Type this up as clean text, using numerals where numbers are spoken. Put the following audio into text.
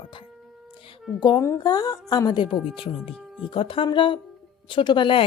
কথায়। গঙ্গা আমাদের পবিত্র নদী, এই কথা আমরা ছোটবেলায়।